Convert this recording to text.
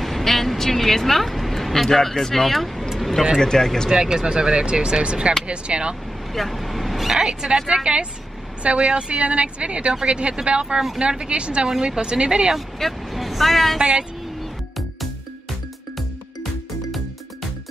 And Junior Gizmo. And Dad Gizmo. Video. Don't forget Dad Gizmo. Dad Gizmo's over there too, so subscribe to his channel. Yeah. All right, so that's it, guys. So we'll see you in the next video. Don't forget to hit the bell for notifications on when we post a new video. Yep. Bye, guys. Bye, guys.